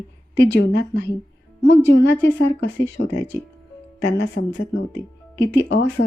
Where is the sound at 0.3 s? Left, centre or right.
Left.